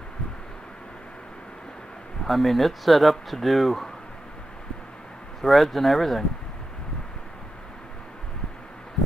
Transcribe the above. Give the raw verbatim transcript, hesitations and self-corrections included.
I mean, it's set up to do threads and everything.